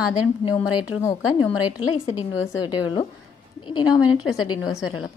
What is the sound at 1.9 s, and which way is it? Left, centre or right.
Speech, left.